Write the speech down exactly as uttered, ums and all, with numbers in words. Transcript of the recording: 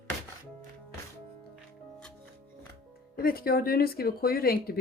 Evet, gördüğünüz gibi koyu renkli bir